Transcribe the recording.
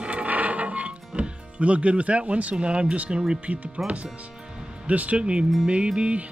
We look good with that one, so now I'm just going to repeat the process. This took me maybe